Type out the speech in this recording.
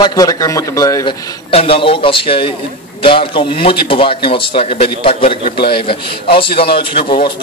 Pakwerker moeten blijven. En dan ook als jij daar komt, moet die bewaking wat strakker bij die pakwerker blijven. Als hij dan uitgeroepen wordt,